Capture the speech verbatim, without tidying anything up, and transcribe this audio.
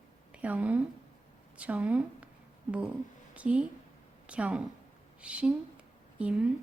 병, 정, 무, 기, 경, 신, 임.